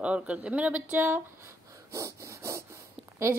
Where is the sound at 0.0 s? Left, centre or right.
Centre.